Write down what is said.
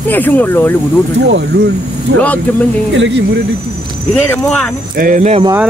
Ne sing'ololi korotwek? Twolun. Lagok chemengech. Kele ki murenik tugul. Ikere moani? Ne maana.